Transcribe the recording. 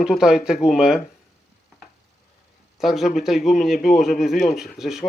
Tutaj tę gumę, tak żeby tej gumy nie było, żeby wyjąć ze środka.